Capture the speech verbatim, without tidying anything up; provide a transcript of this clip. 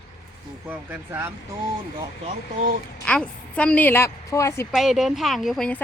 ปลูกพร้อมกันสามต้น ดอกสองต้น เอาซ้ำนี่ละเพราะว่าสิไปเดินทางอยู่พญา